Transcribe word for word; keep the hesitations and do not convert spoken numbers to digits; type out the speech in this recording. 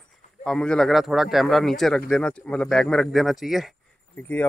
अब मुझे लग रहा है थोड़ा कैमरा नीचे रख देना, मतलब बैग में रख देना चाहिए, क्योंकि अब।